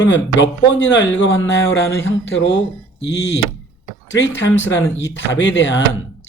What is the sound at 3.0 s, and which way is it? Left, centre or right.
Speech, left.